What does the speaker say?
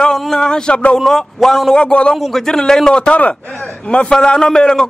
Shabdhowno waanu nuga go'doonkunka jirna laynootaba ma fadaano meelanka.